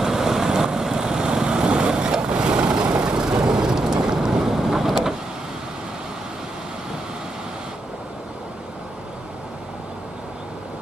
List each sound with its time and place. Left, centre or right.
0.0 s vehicle: centre